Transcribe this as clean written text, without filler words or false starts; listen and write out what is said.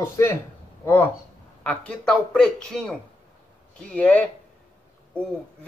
Você, ó, aqui tá o pretinho, que é o